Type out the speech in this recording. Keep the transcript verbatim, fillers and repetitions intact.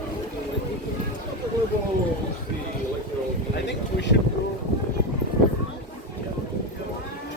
I think we should go.